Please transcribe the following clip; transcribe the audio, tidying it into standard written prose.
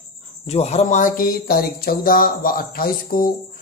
जो हर माह की तारीख 14 व 28 को।